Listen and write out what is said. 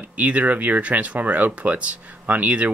Either of your transformer outputs on either